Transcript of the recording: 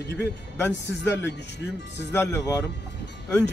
Gibi ben sizlerle güçlüyüm, sizlerle varım. Önce